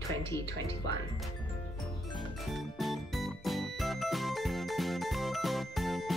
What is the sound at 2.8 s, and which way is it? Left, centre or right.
Music, centre.